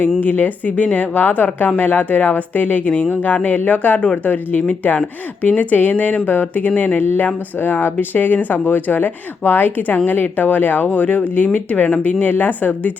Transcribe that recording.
എങ്കിൽ സിബിന് വാ തുറക്കാൻ മേലാത്ത ഒരു അവസ്ഥയിലേക്ക് നീങ്ങും. കാരണം യെല്ലോ കാർഡ് കൊടുത്ത ഒരു ലിമിറ്റാണ്. പിന്നെ ചെയ്യുന്നതിനും പ്രവർത്തിക്കുന്നതിനെല്ലാം അഭിഷേകിന് സംഭവിച്ച പോലെ വായിക്ക് ചങ്ങലയിട്ട പോലെ ആവും. ഒരു ലിമിറ്റ് വേണം. പിന്നെ എല്ലാം ശ്രദ്ധിച്ച്.